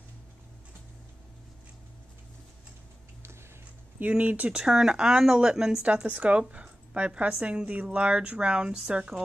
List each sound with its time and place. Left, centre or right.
4.0 s speech: right
4.6 s speech: centre